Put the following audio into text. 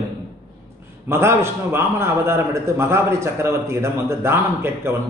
மகாவிஷ்ணு வாமன அவதாரம் எடுத்து மகாபலி சக்கரவர்த்தியிடம் வந்து தானம் கேட்க